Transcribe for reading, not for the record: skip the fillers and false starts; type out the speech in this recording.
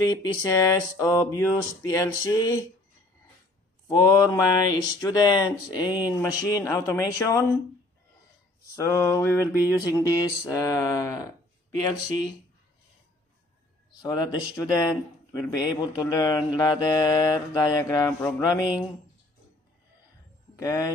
Three pieces of used PLC for my students in machine automation. So we will be using this PLC so that the student will be able to learn ladder diagram programming. Okay,